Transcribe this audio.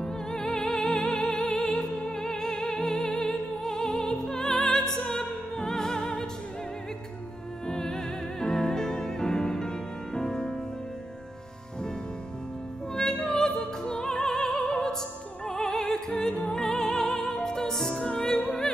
Heaven opens a magic lane. When all the clouds darken up the sky.